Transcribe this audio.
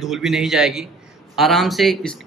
धूल भी नहीं जाएगी। आराम से इस।